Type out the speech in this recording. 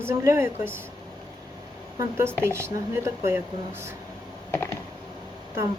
Земля якась фантастична, не така, як у нас. Там.